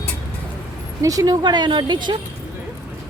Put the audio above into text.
నిషి, నువ్వు కూడా ఏమైనా వడ్డించు.